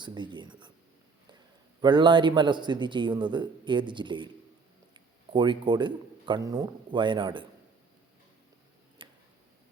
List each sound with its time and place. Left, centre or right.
0.0 s a man's voice: centre
1.8 s a man's voice: centre
9.0 s a sound: centre